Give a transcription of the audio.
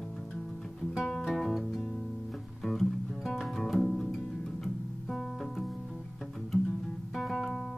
(no speech)